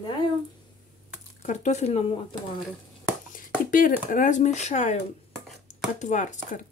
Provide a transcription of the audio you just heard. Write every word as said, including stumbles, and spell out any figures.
Добавляю к картофельному отвару. Теперь размешаю отвар с картофелем.